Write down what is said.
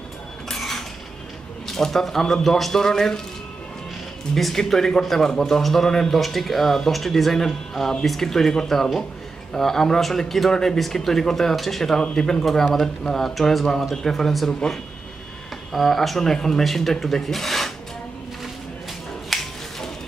অর্থাৎ আমরা 10 ধরনের বিস্কিট তৈরি করতে পারবো, 10 ধরনের 10টি ডিজাইনের বিস্কিট তৈরি করতে পারবো। আমরা আসলে কী ধরনের বিস্কিট তৈরি করতে যাচ্ছি সেটা ডিপেন্ড করবে আমাদের চয়েস বা আমাদের প্রেফারেন্সের উপর। আসুন এখন মেশিনটা একটু দেখি।